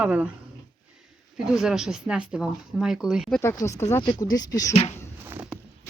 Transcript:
Піду зараз щось нести вам. Немає коли. Би так розказати, куди спішу.